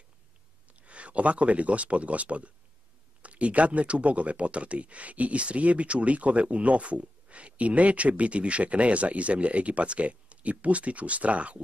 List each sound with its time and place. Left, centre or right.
0.8 s speech: right